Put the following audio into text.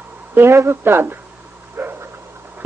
E resultado.